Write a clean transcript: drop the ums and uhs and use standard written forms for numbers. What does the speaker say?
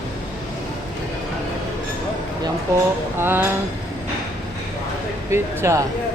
Yan po ang pizza.